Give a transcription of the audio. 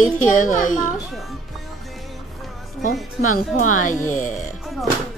一天而已。哦，漫画耶。